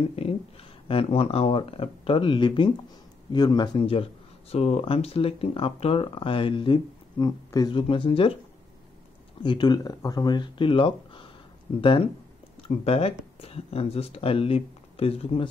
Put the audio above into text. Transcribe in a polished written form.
And 1 hour after leaving your messenger. So I'm selecting after I leave Facebook Messenger, it will automatically lock. Then back, and just I leave Facebook Messenger.